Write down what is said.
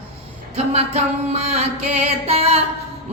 ખમ્મા ખમ્મા કેતા.